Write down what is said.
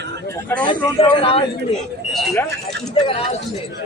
ఒక రౌండ్, రెండు రౌండ్లు.